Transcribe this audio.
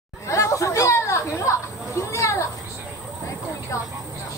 停电了，停了，停电了。来，故意要。